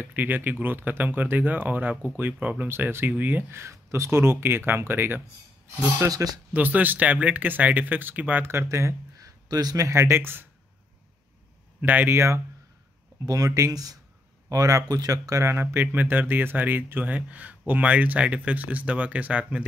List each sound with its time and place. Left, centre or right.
0.0 s speech: right
3.5 s speech: right
6.0 s speech: right
6.5 s speech: right
8.5 s speech: right
9.5 s speech: right
9.9 s speech: right
11.8 s speech: right
12.1 s speech: right
13.6 s speech: right
14.5 s speech: right
15.5 s speech: right